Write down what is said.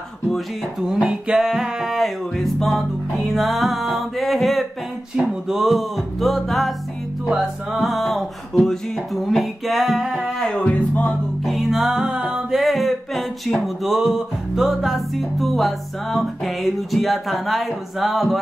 Hoje tu me quer, eu respondo que não. De repente mudou toda a situação. Hoje tu me quer, eu respondo que não. De repente mudou toda a situação. Quem iludia tá na ilusão agora.